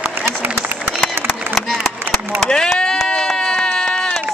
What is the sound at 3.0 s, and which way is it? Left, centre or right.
Run, centre.